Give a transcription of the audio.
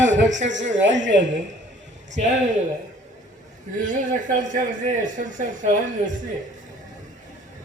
पक्षाचं राज्य आलं, त्यावेळेला विरोधकांच्यामध्ये यशवंतराव चव्हाण बसले.